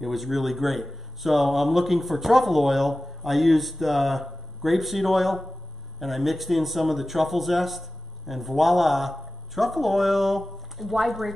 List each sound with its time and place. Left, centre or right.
0.0 s speech: centre